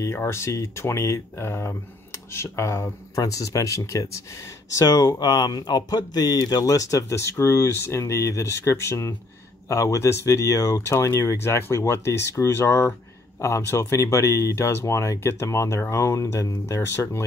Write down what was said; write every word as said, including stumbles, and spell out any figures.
R C twenty-eight um, uh, front suspension kits. So um, I'll put the, the list of the screws in the, the description uh, with this video, telling you exactly what these screws are. Um, so if anybody does want to get them on their own, then they're certainly